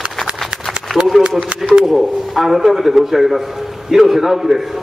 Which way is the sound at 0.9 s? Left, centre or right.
Left.